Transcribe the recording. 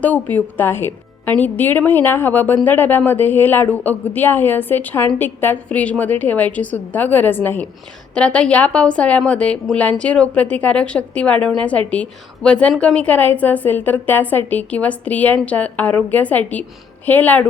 उपयुक्त आहे. आणि 1.5 महिना हवाबंद डब्यामध्ये हे लाडू अगदी आहे असे छान टिकतात, फ्रीजमध्ये ठेवायची सुद्धा गरज नाही. तर आता या पावसाळ्यामध्ये मुलांची रोगप्रतिकारक शक्ती वाढवण्यासाठी, वजन कमी करायचं असेल तर त्यासाठी किंवा स्त्रियांच्या आरोग्यासाठी हे लाडू.